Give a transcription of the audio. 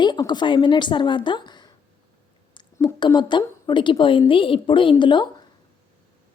ఒక 5 మినిట్స్ తర్వాత ముక్క మొత్తం ఉడికిపోయింది. ఇప్పుడు ఇందులో